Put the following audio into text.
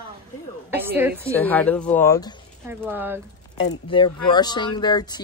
Ew. Say hi to the vlog. Hi vlog. And they're brushing their teeth.